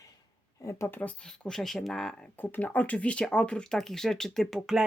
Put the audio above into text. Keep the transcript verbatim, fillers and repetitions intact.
Po prostu skuszę się na kupno. Oczywiście oprócz takich rzeczy typu klej,